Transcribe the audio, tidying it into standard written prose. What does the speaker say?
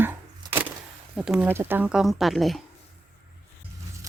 เดี๋ยวตรงนี้เราจะตั้งกล้องตัดเลย